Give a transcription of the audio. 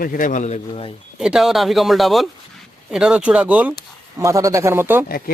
সেটাই ভালো লাগবে ভাই। এটাও নাভি কম্বল ডাবল, এটারও চূড়া গোল, মাথাটা দেখার মতো।